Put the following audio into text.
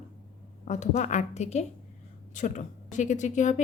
অথবা 8 থেকে ছোট। সেক্ষেত্রে কী হবে?